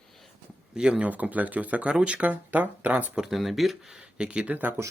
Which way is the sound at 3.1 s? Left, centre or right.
Centre.